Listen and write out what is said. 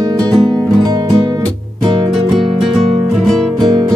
(no speech)